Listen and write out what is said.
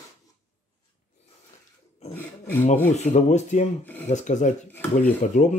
Могу с удовольствием рассказать более подробно.